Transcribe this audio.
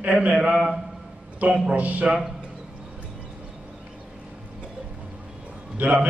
Aimeras ton prochain de la même